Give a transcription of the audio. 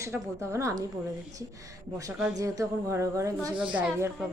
সেটা বলতে হবে না, আমি বলে দিচ্ছি। বর্ষাকাল যেহেতু এখন ঘরে ঘরে বেশিরভাগ ডায়রিয়ার।